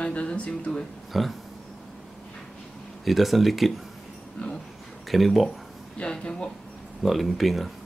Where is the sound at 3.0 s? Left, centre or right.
Centre.